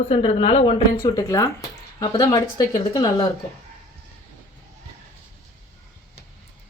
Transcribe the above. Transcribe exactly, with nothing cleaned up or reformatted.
ப்ளவுஸுன்றதுனால ஒன்றரை இன்ச்சு விட்டுக்கலாம். அப்போ தான் மடித்து தைக்கிறதுக்கு நல்லாயிருக்கும்.